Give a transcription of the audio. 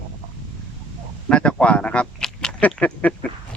น่าจะกว่านะครับ